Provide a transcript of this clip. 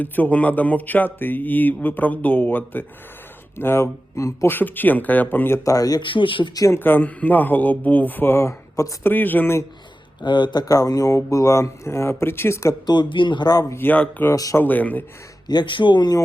Цього треба мовчати і виправдовувати. По Шевченка я пам'ятаю, якщо Шевченка наголо був підстрижений, така у нього була прическа, то він грав як шалений. Якщо у нього